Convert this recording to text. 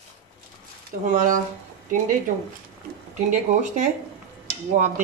तो हमारा टिंडे गोश्त है वो आप।